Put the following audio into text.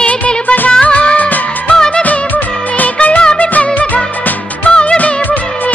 తెలుపగా, వానదేవుడే కళ్ళాపి చల్లగా, వాయుదేవుడే.